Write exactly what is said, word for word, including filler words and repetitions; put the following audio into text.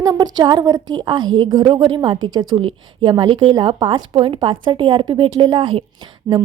Number चारवरती आहे घरोघरी मातीच्या चुली. या मालिकेला पाच पॉईंट पाचचा T R P भेटलेला आहे. नंबर.